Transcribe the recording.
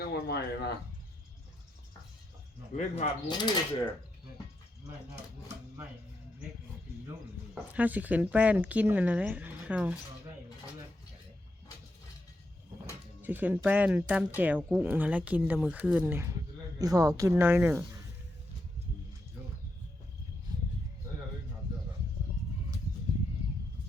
ยังใหม่ๆ นะ เหล็กงัดบ่มีเด้ ไม้ เหล็กตีลง เฮาสิขึ้นแป้นกินอันนั้นแหละ เฮาสิขึ้นแป้นตำแจ่วกุ้งหั้นแหละ กินแต่มื้อคืนนี่ อีพ่อกินหน่อยหนึ่ง